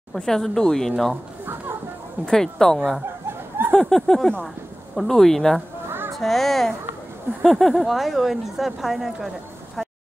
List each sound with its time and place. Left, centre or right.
0.1 s speech: centre
1.4 s a sound: right
2.2 s speech: centre
3.3 s a sound: right
3.8 s speech: centre
5.9 s music: right
6.1 s speech: centre